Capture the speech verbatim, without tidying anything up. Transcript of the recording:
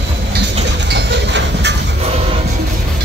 (no speech)